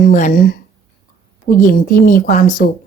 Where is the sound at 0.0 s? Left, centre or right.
Left.